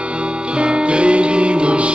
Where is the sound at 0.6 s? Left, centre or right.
Right.